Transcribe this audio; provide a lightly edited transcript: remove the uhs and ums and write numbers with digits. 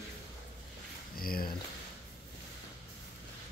And